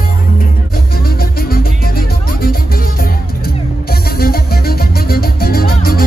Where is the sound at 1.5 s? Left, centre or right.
Left.